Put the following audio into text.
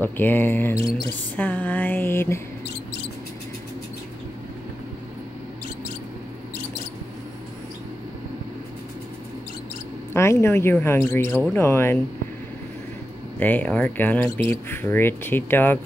Again, the side. I know you're hungry. Hold on. They are gonna be pretty.